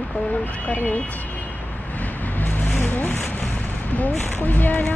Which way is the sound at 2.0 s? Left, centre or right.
Left.